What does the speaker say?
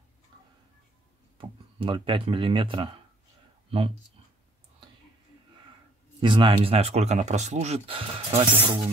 0,5 миллиметра. Ну, не знаю, сколько она прослужит. Давайте попробуем.